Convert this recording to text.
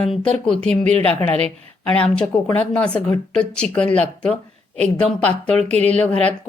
नंतर कोथिंबीर टाकणार आहे. आणि आमच्या कोकणात ना असं घट्ट चिकन लागतं, एकदम पातळ केलेलं घरात.